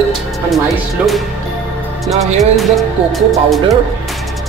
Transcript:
A nice look. Now here is the cocoa powder.